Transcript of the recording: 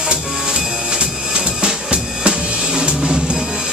(no speech)